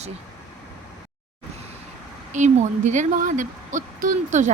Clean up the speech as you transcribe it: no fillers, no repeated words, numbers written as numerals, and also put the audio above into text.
এই মন্দিরের মহাদেব অত্যন্ত।